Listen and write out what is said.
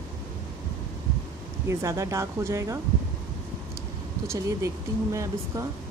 ये ज़्यादा डार्क हो जाएगा। तो चलिए देखती हूँ मैं अब इसका।